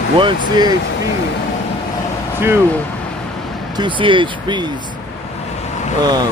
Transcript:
One CHP, two CHPs.